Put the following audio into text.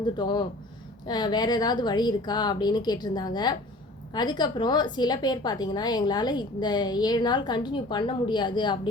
மறந்துட்டோம், வேறு ஏதாவது வழி இருக்கா அப்படின்னு கேட்டிருந்தாங்க. அதுக்கப்புறம் சில பேர் பார்த்திங்கன்னா எங்களால் இந்த 7 நாள் கண்டினியூ பண்ண முடியாது.